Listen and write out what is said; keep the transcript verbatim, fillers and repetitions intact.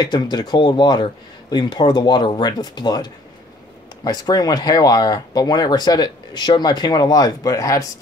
Kicked him into the cold water, leaving part of the water red with blood. My screen went haywire, but when it reset, it showed my penguin alive, but it had.